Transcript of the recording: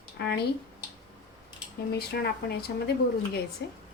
आणि हे मिश्रण आपण याच्यामध्ये भरून घ्यायचे.